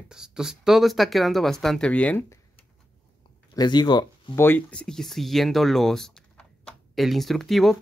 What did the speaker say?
Entonces todo está quedando bastante bien. Les digo, voy siguiendo el instructivo.